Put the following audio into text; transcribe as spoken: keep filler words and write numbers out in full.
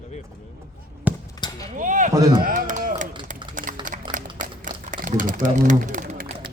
Один. Дуже впевнено.